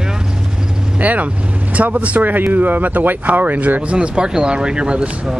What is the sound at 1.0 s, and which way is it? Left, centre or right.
Speech, right.